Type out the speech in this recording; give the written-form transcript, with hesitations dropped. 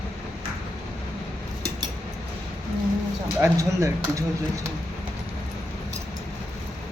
আর ঝোল দাও একটু, ঝোল ঝোল ঝোল।